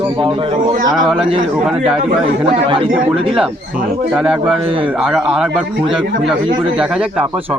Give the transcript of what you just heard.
আমরা ভাবলাম যে ওখানে ডায়েরি বা এখানে তো বাড়িতে বলে দিলাম, তাহলে একবার আর একবার খোঁজাখুঁজি করে দেখা যাক, তারপর।